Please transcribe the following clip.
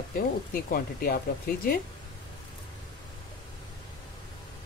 हो उतनी क्वांटिटी आप रख लीजिए।